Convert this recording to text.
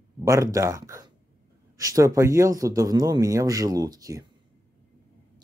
Бардак. Что я поел, то давно у меня в желудке.